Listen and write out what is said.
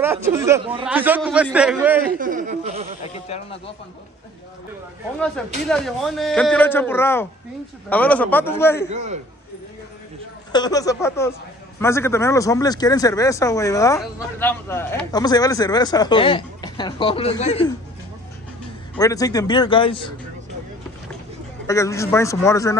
Borrachos, si son como este, güey. Hay que echar unas dos panzotas. Póngase en fila, viejones. ¿Quién tiró el champurrado? A ver los zapatos, güey. A ver los zapatos. Más de que también los hombres quieren cerveza, güey, ¿verdad? Vamos a llevarle cerveza, güey. El homeless, güey. We're gonna take them beer, guys. All right, guys, we're just buying some waters right now.